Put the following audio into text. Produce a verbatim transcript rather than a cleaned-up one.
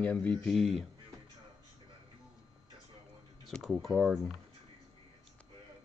M V P. It's a cool card.